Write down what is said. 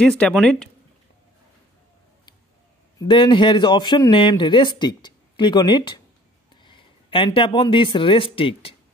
Just tap on it. Then here is option named restrict. Click on it and tap on this restrict.